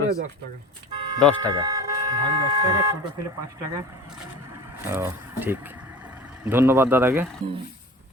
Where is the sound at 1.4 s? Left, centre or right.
Centre.